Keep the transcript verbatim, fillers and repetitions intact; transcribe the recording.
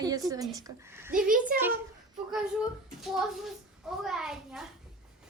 Є сонечко. Дивіться, я вам покажу позу оленя.